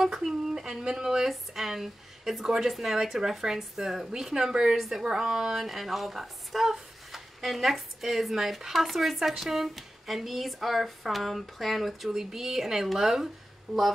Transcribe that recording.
Clean and minimalist, and it's gorgeous, and I like to reference the week numbers that we're on and all that stuff. And next is my password section, and these are from Plan with Julie B, and I love, love